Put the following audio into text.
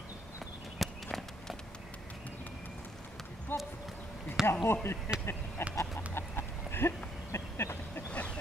Jawohl.